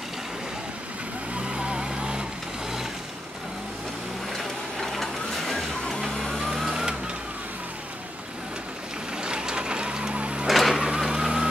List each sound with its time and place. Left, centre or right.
1.5 s vehicle: centre
4.3 s vehicle: centre
9.2 s vehicle: centre
10.4 s vehicle: centre